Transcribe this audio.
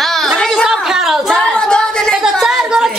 देखै छी सब खा रहल छै। तऽ चारि गोरे।